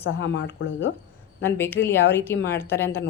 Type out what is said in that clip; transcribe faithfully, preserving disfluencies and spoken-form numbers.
ಸಹ ಮಾಡ್ಕೊಳ್ಳೋದು. ನಾನು ಬೇಕ್ರಿಲಿ ಯಾವ ರೀತಿ ಮಾಡ್ತಾರೆ ಅಂತ.